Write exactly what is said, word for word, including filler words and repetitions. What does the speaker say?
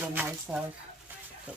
Myself.